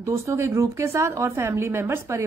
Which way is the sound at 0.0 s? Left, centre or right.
Right.